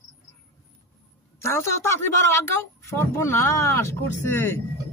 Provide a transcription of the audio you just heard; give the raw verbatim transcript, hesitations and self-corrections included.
যাও যাও, তাড়াতাড়ি বাড়াও, আগাও, সর্বনাশ করছে।